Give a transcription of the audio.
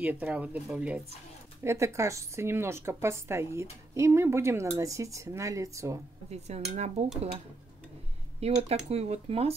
Травы добавлять. Эта кашица немножко постоит, и мы будем наносить на лицо. Видите, она набухла. И вот такую вот маску.